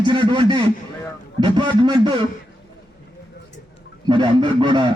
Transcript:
ఇచ్చినటువంటి డిపార్ట్మెంట్ మరి అందరికి కూడా.